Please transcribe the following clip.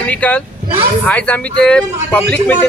Clinical आयज आमी ते पब्लीक मिटींग.